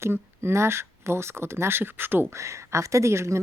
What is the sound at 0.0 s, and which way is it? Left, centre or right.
Speech, right.